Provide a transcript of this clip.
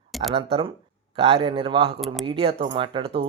అనంతరం కార్యనిర్వాహకులు మీడియాతో మాట్లాడుతూ.